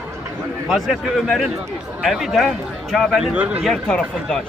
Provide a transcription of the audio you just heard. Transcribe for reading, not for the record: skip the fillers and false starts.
Hazreti Ömer'in evi de Kabe'nin diğer tarafında.